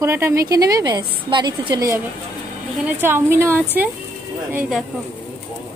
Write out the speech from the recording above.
পকোড়াটা মেখে নেবে, ব্যাস বাড়িতে চলে যাবে। এখানে চাউমিনও আছে, এই দেখো।